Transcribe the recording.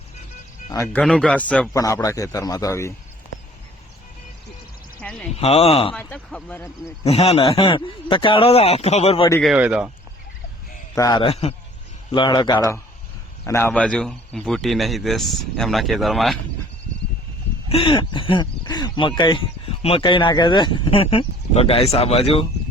આ ઘણું ઘાસ છે પણ આપણા ખેતરમાં તો આવી. હે ને? હા. મને તો ખબર જ નથી. હા ને, તો કાઢો તો ખબર પડી ગઈ હોય તો તારે લહડો કાઢો. અને આ બાજુ બુટી નહીં દેશ એમના ખેતરમાં મકાઈ નાખે છે. તો ગાઈસ, આ બાજુ.